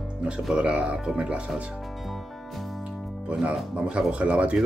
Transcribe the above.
No se podrá comer la salsa. Pues nada, vamos a coger la batidora.